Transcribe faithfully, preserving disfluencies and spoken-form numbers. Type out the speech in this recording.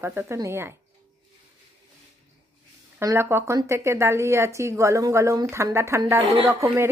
আপাতত নিয়ে আয়। আমরা কখন থেকে দাঁড়িয়ে আছি, গরম গরম ঠান্ডা ঠান্ডা দু রকমের।